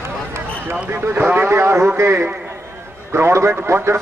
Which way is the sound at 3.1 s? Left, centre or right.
Right.